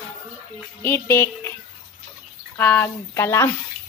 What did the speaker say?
Itik. Kag kalam.